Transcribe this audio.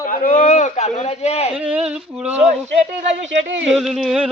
કાઢો, કાઢો લેજે. શેટી લેજો, શેટી.